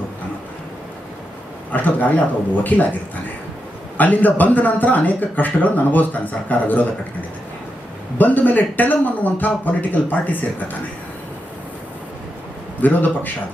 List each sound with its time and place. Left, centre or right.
1.7 s speech: left
4.0 s speech: left
8.2 s speech: left
12.8 s speech: left